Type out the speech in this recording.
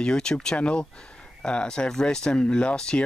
YouTube channel, as I have raised them last year.